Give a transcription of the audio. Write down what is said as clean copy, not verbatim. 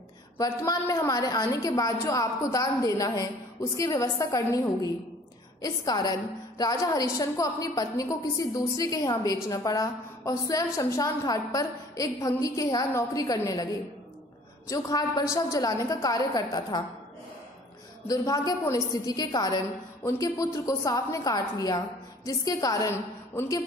वर्तमान में हमारे आने के बाद जो आपको दान देना है उसकी व्यवस्था करनी होगी। इस कारण राजा हरिश्चंद्र को अपनी पत्नी को किसी दूसरे के यहाँ बेचना पड़ा और स्वयं शमशान घाट पर एक भंगी के यहाँ नौकरी करने लगे, जो घाट पर शव जलाने का कार्य करता था। दुर्भाग्यपूर्ण स्थिति के कारण उनके पुत्र को सांप ने काट लिया, जिसके कारण उनके